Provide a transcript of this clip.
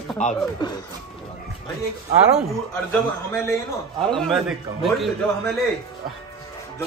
आ रहा हूँ। और जब हमें ले ना, मैं देखता हूँ, जब हमें ले।